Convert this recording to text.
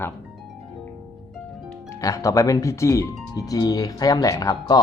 ครับ อ่ะต่อไปเป็น PG PG ขย้ำแหลกนะครับก็